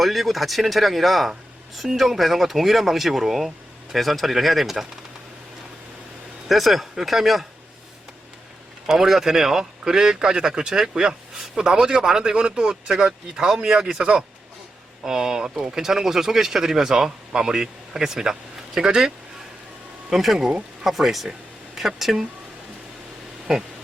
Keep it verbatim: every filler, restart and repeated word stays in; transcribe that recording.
열리고 닫히는 차량이라 순정 배선과 동일한 방식으로 배선 처리를 해야 됩니다. 됐어요. 이렇게 하면 마무리가 되네요. 그릴까지 다 교체했고요. 또 나머지가 많은데 이거는 또 제가 이 다음 이야기 있어서 어, 또 괜찮은 곳을 소개시켜 드리면서 마무리 하겠습니다. 지금까지 은평구 하플레이스 캡틴 홍.